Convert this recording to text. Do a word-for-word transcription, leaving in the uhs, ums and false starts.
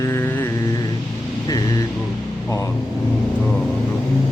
কে গো অন্তর।